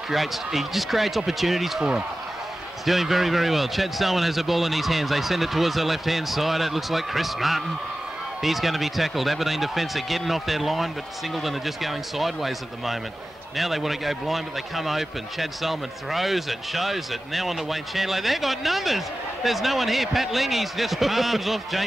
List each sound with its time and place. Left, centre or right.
0.1 s a man's voice: centre